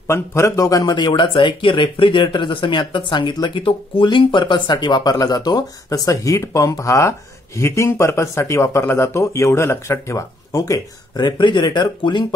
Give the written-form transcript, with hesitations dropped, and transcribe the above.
पण फरक दोघांमध्ये एवढाच आहे की रेफ्रिजरेटर, जसं मी आत्ताच सांगितलं की तो कूलिंग पर्पजसाठी वापरला जातो, तसं हीट पंप हा हीटिंग पर्पजसाठी वापरला जातो, एवढं लक्षात ठेवा. Okay, refrigerator cooling.